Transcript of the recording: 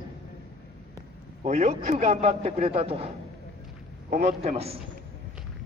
もうよく頑張ってくれたと思ってます。